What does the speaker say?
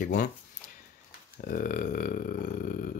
Gouin.